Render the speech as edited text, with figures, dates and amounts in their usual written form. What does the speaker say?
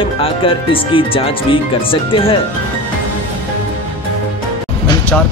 आकर इसकी जांच भी कर सकते हैं। मैंने 4।